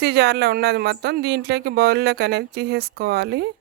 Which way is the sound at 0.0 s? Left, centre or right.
Right.